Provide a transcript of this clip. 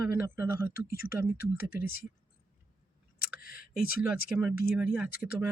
পাবেন আপনারা হয়তো কিছুটা আমি তুলতে পেরেছি। এই ছিল আজকে আমার বিয়ে বাড়ি। আজকে তো।